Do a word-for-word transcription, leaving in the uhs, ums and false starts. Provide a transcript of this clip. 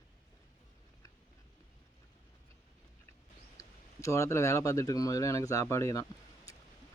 தோட்டத்தில் வேலை பார்த்துட்டு இருக்கும்போதெல்லாம் எனக்கு சாப்பாடு இதான்.